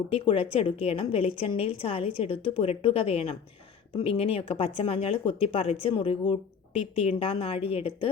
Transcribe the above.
കുഴച്ചെടുക്കണം, വെളിച്ചെണ്ണയിൽ ചാലിച്ചെടുത്ത് പുരട്ടുക വേണം. അപ്പം ഇങ്ങനെയൊക്കെ പച്ചമഞ്ഞൾ കൊത്തിപ്പറിച്ച് മുറികൂട്ടി തീണ്ടാനാഴിയെടുത്ത്.